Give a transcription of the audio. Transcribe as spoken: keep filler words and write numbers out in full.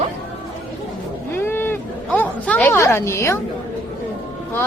음, 어, 상어알 아니에요?